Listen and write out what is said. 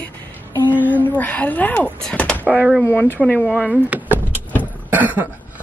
And we're headed out. By room 121.